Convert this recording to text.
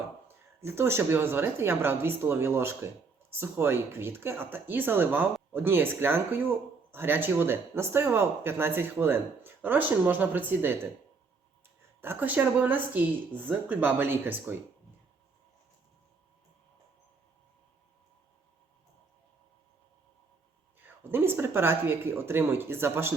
Для того, щоб його зварити, я брав 2 столові ложки сухої квітки і заливав однією склянкою гарячої води. Настоював 15 хвилин. Розчин можна процідити. Також я робив настій з кульбаби лікарської. Одним із препаратів, які отримують із запашних